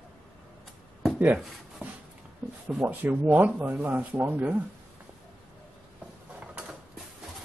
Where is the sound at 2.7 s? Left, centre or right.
Right.